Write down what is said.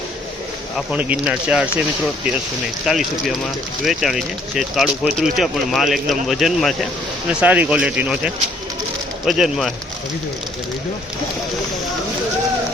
આ પણ ગિરનાર 4 છે મિત્રો, 1341 રૂપિયામાં વેચાણી છે. સેજ કાળું ફોતરું છે, પણ માલ એકદમ વજનમાં છે અને સારી ક્વોલિટીનો છે, વજનમાં.